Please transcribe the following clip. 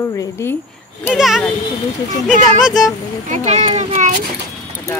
Ready, গাড়ি চলে এসেছে, চলে যেতে হবে।